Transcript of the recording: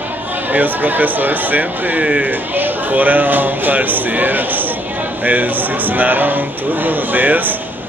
E os professores sempre foram parceiros, eles ensinaram tudo desde